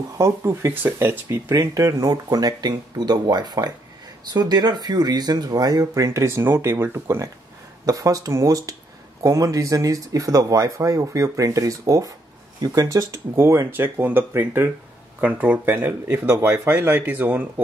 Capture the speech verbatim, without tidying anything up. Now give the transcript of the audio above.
How to fix a H P printer not connecting to the Wi-Fi. So there are few reasons why your printer is not able to connect. The first most common reason is if the Wi-Fi of your printer is off. You can just go and check on the printer control panel. If the Wi-Fi light is on